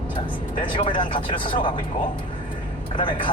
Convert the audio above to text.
자, 내 직업에 대한 가치를 스스로 갖고 있고, 그 다음에.